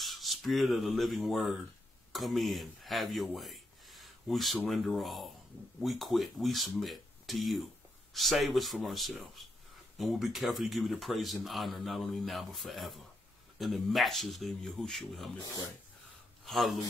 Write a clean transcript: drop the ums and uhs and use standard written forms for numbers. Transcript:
Spirit of the living word, come in, have your way. We surrender all. We quit. We submit to you. Save us from ourselves. And we'll be careful to give you the praise and honor, not only now, but forever. In the matchless name of Yahushua, we humbly pray. Hallelujah.